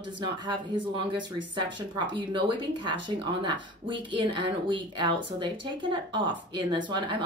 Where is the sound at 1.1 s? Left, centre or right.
Centre.